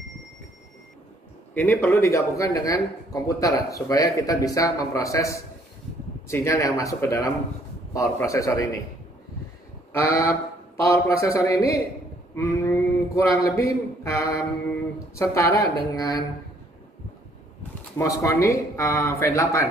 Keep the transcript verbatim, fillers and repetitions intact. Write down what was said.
Ini perlu digabungkan dengan komputer supaya kita bisa memproses sinyal yang masuk ke dalam power processor ini. Uh, power processor ini hmm, kurang lebih um, setara dengan Mosconi uh, V delapan.